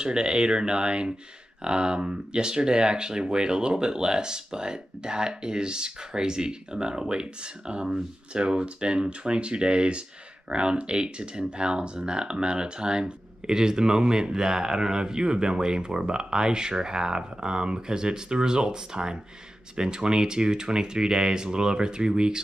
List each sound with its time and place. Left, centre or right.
0.0 s speech: right